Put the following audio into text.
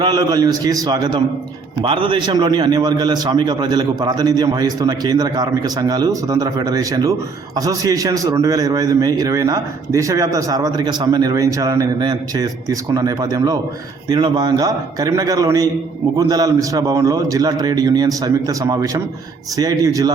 Local న్యూస్కి స్వాగతం. భారతదేశంలోని అన్ని వర్గాల శ్రామిక ప్రజలకు ప్రాతినిధ్యం వహిస్తున్న కేంద్ర కార్మిక సంఘాలు, స్వతంత్ర ఫెడరేషన్లు, అసోసియేషన్స్ 2025 మే 20న దేశవ్యాప్త సార్వత్రిక సమ్మె నిర్వహించాలని నిర్ణయం తీసుకున్న నేపథ్యంలో, దీనిలో భాగంగా కరీంనగర్లోని ముకుందలాల్ మిశ్రా భవన్లో జిల్లా ట్రేడ్ యూనియన్ సంయుక్త సమావేశం సిఐటియు జిల్లా.